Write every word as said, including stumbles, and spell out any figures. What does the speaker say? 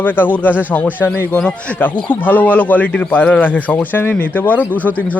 কাকুর কাছে, সমস্যা নেই কোনো। কাকু খুব ভালো ভালো কোয়ালিটির পায়রা রাখে, সমস্যা নেই, নিতে পারো। দুশো তিনশো।